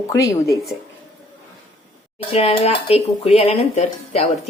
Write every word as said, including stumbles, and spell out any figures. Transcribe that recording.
उकळी येऊ द्यायचंय. मिश्रणाला एक उकळी आल्यानंतर त्यावरती.